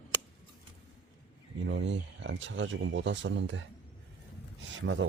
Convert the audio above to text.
인원이 안 차가지고 못 왔었는데 해마다.